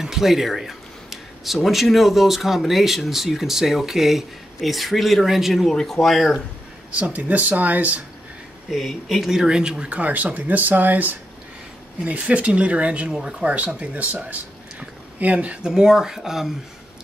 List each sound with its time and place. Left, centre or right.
0.0 s speech: centre
5.7 s speech: centre
7.0 s speech: right
8.6 s speech: centre
9.9 s speech: right
15.6 s speech: centre